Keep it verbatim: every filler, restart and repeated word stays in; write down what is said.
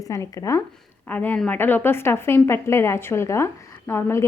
ఇక్కడ అదే అనమాట. లోపల స్టఫ్ ఏం పెట్టలేదు యాక్చువల్గా, నార్మల్గా.